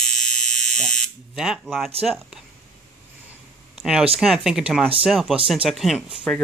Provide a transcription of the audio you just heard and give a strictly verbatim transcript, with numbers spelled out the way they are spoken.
That, that lights up. And I was kind of thinking to myself, well, since I couldn't figure